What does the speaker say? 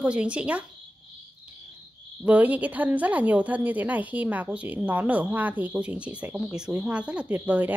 Cô chú anh chị nhá. Với những cái thân rất là nhiều thân như thế này, khi mà cô chú nó nở hoa thì cô chú anh chị sẽ có một cái suối hoa rất là tuyệt vời đây.